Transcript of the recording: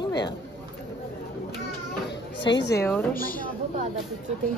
Ver. 6 euros.